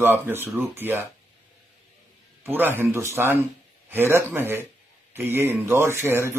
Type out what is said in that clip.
आपने सलूक किया, पूरा हिंदुस्तान हैरत में है कि ये इंदौर शहर जो।